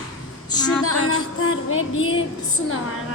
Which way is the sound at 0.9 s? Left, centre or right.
Left.